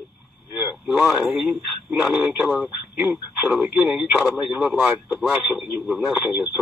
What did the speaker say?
Yeah. You lying, nigga. You not even telling you from the beginning. You try to make it look like the blacks and the Mexicans just.